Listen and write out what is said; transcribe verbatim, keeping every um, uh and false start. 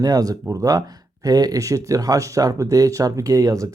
Ne yazdık burada? P eşittir H çarpı D çarpı G yazdık.